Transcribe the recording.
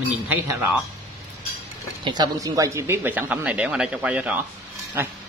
Mình nhìn thấy rõ. Thì sau Vương xin quay chi tiết về sản phẩm này để ngoài đây cho quay cho rõ. Đây.